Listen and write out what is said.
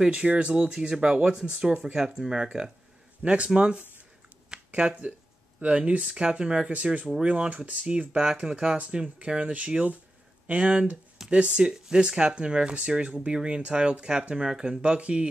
Page here is a little teaser about what's in store for Captain America. Next month, the new Captain America series will relaunch with Steve back in the costume, carrying the shield, and this Captain America series will be reentitled Captain America and Bucky.